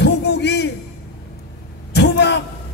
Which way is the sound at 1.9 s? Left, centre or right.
Left.